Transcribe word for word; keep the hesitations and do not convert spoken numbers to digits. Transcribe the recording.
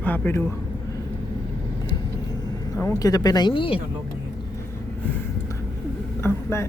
พาไปดู เอาแกจะไปไหนนี่ จอดลม เอาได้